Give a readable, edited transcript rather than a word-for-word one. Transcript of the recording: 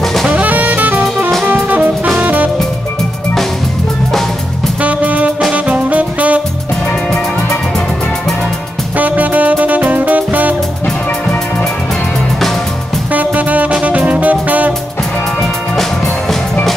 (no speech)